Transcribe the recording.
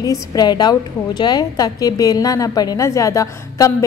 Spread out हो जाए ताकि बेलना ना पड़े ना, ज़्यादा कम।